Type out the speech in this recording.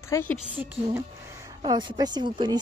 Très Gypsy King. Je ne sais pas si vous connaissez.